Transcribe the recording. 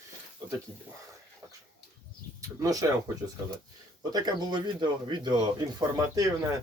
Отакі діла. Так що. Ну, що я вам хочу сказати? Отаке було відео, відео інформативне.